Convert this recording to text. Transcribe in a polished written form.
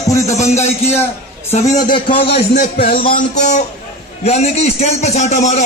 पूरी दबंगाई की है। सभी ने देखा होगा इसने पहलवान को यानी कि स्टेज पे चांटा मारा।